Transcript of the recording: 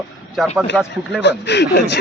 चार पाच ग्लास फुटले पण.